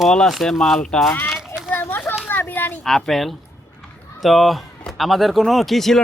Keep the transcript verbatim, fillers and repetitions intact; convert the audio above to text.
ফল আছে, মালটা, আপেল। তো আমাদের কোনো কি ছিল।